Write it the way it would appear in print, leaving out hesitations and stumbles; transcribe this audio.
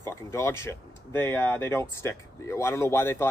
Fucking dog shit. They don't stick. I don't know why they thought.